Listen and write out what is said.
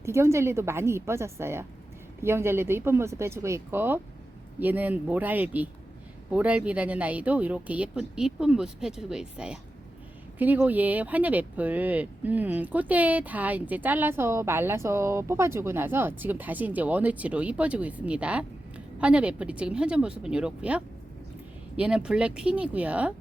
비경젤리도 많이 이뻐졌어요. 비경젤리도 이쁜 모습 해주고 있고, 얘는 모랄비라는 아이도 이렇게 이쁜 모습 해주고 있어요. 그리고 얘 환엽 애플, 꽃대 다 이제 잘라서 말라서 뽑아주고 나서 지금 다시 이제 원위치로 이뻐지고 있습니다. 환엽 애플이 지금 현재 모습은 이렇고요. 얘는 블랙 퀸이고요.